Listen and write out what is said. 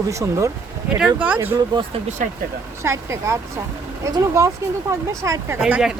খুবই সুন্দর। এটার গজ? এগুলো গজ থাকবে 60 টাকা। 60 টাকা। আচ্ছা, এগুলো গজ কিন্তু থাকবে 60 টাকা। এই যে। দেখেন।